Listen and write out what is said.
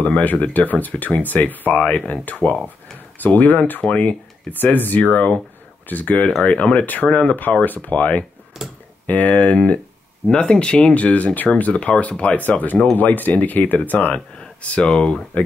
To measure the difference between, say, 5 and 12. So we'll leave it on 20. It says 0, which is good. All right, I'm going to turn on the power supply, and nothing changes in terms of the power supply itself. There's no lights to indicate that it's on. So